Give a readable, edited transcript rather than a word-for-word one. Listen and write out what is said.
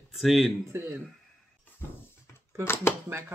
10. 10. Perfume of Mecca.